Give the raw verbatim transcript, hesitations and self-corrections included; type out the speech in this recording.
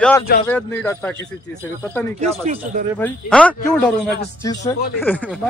यार जावेद नहीं डरता किसी चीज से भी, पता नहीं क्या किस चीज से डरे भाई? हाँ? क्यों डरूं मैं किसी चीज से?